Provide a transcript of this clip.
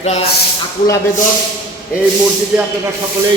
একটা আকুল আবেদন, এই মসজিদে আপনারা সকলেই।